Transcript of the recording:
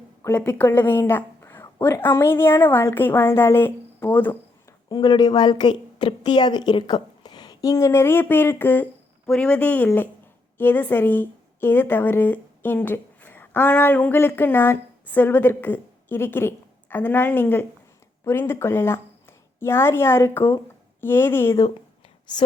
குழப்பிக்கொள்ள வேண்டாம். ஒரு அமைதியான வாழ்க்கை வாழ்ந்தாலே போதும், உங்களுடைய வாழ்க்கை திருப்தியாக இருக்கும். இங்கு நிறைய பேருக்கு புரிவதே இல்லை, எது சரி எது தவறு என்று. ஆனால் உங்களுக்கு நான் சொல்வதற்கு இருக்கிறேன். அதனால் நீங்கள் புரிந்து கொள்ளலாம். யார் யாருக்கோ ஏது ஏதோ.